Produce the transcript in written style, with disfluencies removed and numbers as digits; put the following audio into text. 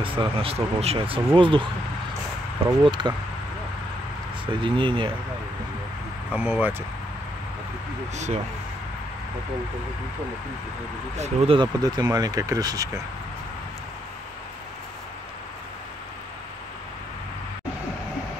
Стороны что получается? Воздух, проводка, соединение, омыватель. Все. Все вот это под этой маленькой крышечкой.